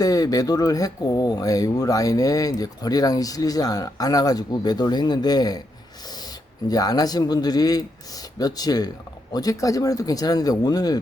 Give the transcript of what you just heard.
매도를 했고, 예, 이 라인에 이제 거래량이 실리지 않아 가지고 매도를 했는데, 이제 안 하신 분들이 며칠 어제까지만 해도 괜찮았는데 오늘